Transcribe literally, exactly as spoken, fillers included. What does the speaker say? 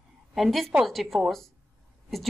And this positive force is